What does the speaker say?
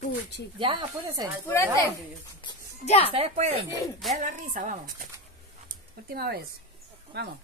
Ya, apúrese. Apúrate. Ya. Ustedes pueden. Vean la risa, vamos. Última vez. Vamos.